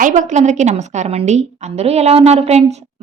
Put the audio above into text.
సాయి భక్తులందరికీ నమస్కారం అండి. అందరూ ఎలా ఉన్నారు ఫ్రెండ్స్?